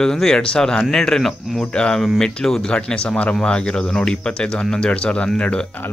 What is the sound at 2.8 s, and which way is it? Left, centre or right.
Speech, left.